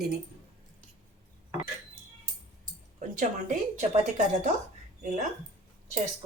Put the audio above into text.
దీన్ని కొంచెం అండి చపాతీ కర్రతో ఇలా చేసుకో.